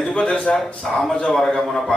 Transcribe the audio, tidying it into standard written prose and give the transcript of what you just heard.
ఎందుకో తెలుసా? సామజ వర్గమున.